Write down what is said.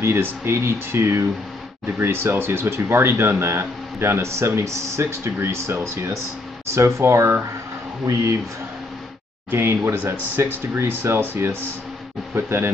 Speed is 82 degrees Celsius, which we've already done that, down to 76 degrees Celsius. So far, we've gained, what is that, 6 degrees Celsius. We'll put that in.